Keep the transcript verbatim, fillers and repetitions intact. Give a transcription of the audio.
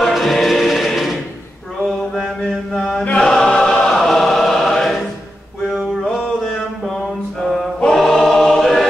Roll them in the night. We'll roll them bones the whole day.